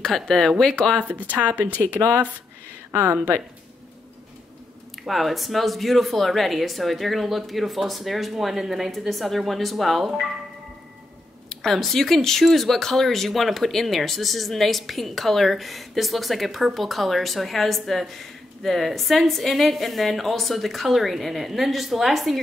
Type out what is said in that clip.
Cut the wick off at the top and take it off. But wow, it smells beautiful already. So they're gonna look beautiful. So there's one, and then I did this other one as well. So you can choose what colors you want to put in there. So this is a nice pink color. This looks like a purple color. So it has the scents in it and then also the coloring in it. And then just the last thing you're